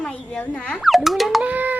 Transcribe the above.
มาอีกแล้วนะ รู้แล้วนะ